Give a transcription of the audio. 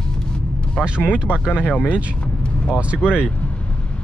Eu acho muito bacana realmente. Ó, segura aí.